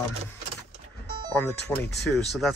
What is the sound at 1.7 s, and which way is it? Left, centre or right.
Speech, centre.